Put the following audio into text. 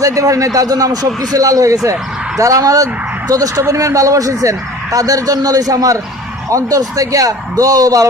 যাইতে পারি নাই, তার জন্য আমার সব কিছু লাল হয়ে গেছে। যারা আমার যথেষ্ট পরিমাণ ভালোবাসেছেন তাদের জন্য রয়েছে আমার অন্তর থেকে দোয়া ও ভালো।